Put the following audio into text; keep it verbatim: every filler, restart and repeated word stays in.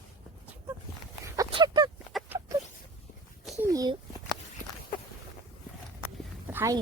아, 찰칵, 아, 찰칵. 키읔. 다행이다.